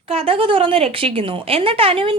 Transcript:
കതക് തുറന്ന് രക്ഷിക്കുന്നു. എന്നിട്ട് അനുവിന്റെ